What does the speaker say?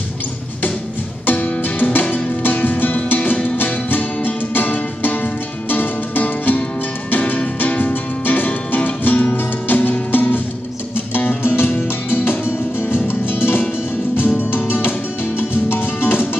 (no speech)